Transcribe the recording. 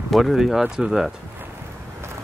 What are the odds of that?